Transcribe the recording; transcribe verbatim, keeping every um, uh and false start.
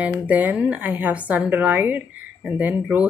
And then I have sun dried and then roasted.